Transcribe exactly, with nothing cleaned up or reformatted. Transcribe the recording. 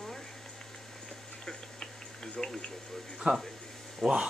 There's always room for a beautiful Huh. baby. Wow.